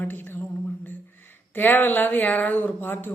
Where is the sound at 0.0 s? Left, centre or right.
Left.